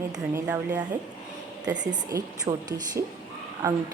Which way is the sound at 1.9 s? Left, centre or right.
Centre.